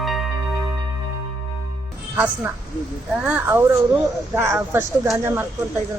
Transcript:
ಹಾಸನ. ಅವರವರು ಫಸ್ಟು ಗಾಂಜಾ ಮಾರ್ಕೊತಾ ಇದ್ರು.